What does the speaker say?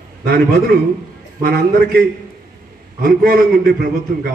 దాని బదులు మనందరికీ అనుకూలంగా ఉండే ప్రభుత్వం కావాలి.